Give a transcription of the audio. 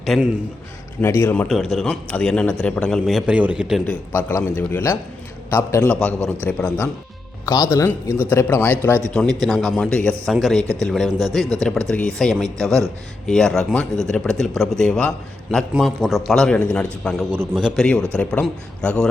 10 நடிகர்கள் மட்டும் எடுத்திருக்கோம். அது என்னென்ன திரைப்படங்கள் மிகப்பெரிய ஒரு ஹிட் என்று பார்க்கலாம் இந்த வீடியோவில். டாப் 10ல் பார்க்க போகிற திரைப்படம் தான் காதலன். இந்த திரைப்படம் 1994ஆம் ஆண்டு எஸ். சங்கர் இயக்கத்தில் வெளிவந்தது. இந்த திரைப்படத்திற்கு இசையமைத்தவர் ஏஆர் ரஹ்மான். இந்த திரைப்படத்தில் பிரபுதேவா, நக்மா போன்ற பலர் இணைந்து நடிச்சிருப்பாங்க. ஒரு மிகப்பெரிய ஒரு திரைப்படம். ரகுவரன்.